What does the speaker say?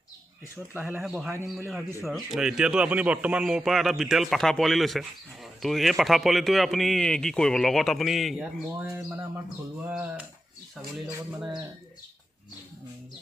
পিছত লাহে লাহে বঢ়াই নিম বুলি ভাবিছোঁ আৰু। এতিয়াতো আপুনি বৰ্তমান মোৰ পৰা এটা বিটেল পাঠা পোৱালি লৈছে, তো এই পাঠা পোৱালিটোৱে আপুনি কি কৰিব লগত আপুনি? ইয়াত মই মানে আমাৰ থলুৱা ছাগলীৰ লগত মানে।